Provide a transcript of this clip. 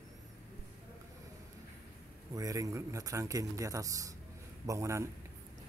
Wiring guna trunking di atas bangunan.